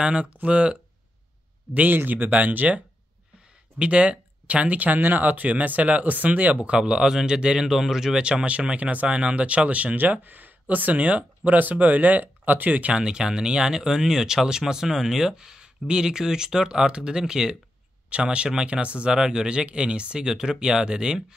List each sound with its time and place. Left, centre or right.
0.0 s speech: right
1.7 s speech: right
2.0 s speech: right
3.7 s speech: right; by 8.2 s centre
8.2 s speech: right
10.2 s speech: right
12.9 s speech: right
18.1 s speech: right
19.1 s speech: centre